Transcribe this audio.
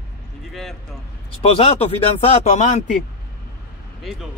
Mi diverto. Sposato, fidanzato, amanti? Vedovo.